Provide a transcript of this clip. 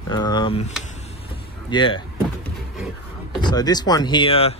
Yeah. So this one here,